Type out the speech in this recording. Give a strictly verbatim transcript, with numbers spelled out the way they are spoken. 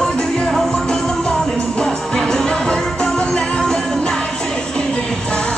Do your homework on the morning bus. Can't tell a bird from a noun, and the night is giving.